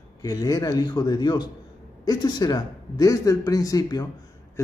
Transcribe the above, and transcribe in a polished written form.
que él era el Hijo de Dios. Este será, desde el principio, el